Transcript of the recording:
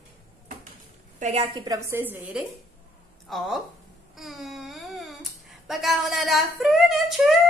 Vou pegar aqui pra vocês verem. Ó. Macarronada Frinit.